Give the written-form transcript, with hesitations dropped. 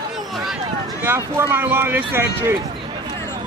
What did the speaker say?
There are 4 man 1 left side 3.